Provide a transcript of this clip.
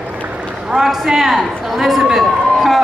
Roxanne Elizabeth.